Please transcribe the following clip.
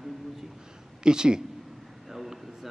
ئیچی؟